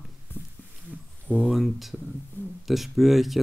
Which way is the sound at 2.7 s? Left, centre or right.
Centre.